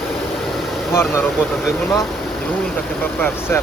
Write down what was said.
Гарна робота двигуна, двигун та КПП все.